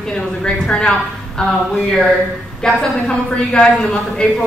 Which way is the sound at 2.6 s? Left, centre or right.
Centre.